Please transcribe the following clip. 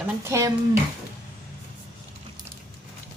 มันเค็ม